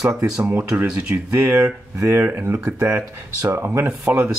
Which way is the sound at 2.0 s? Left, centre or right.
Right.